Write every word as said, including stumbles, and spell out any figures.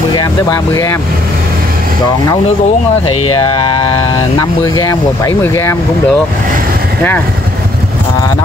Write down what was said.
mươi gam tới ba mươi gam. Còn nấu nước uống thì năm mươi gam hoặc bảy mươi gam cũng được nha. À,